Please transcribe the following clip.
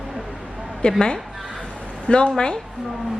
เจ็บไหม โล่งไหม โล่ง